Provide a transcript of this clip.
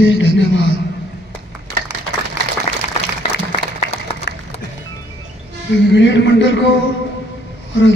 धन्यवाद। गगरेट मंडल को और।